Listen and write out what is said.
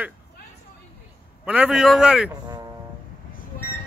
Whenever you're ready.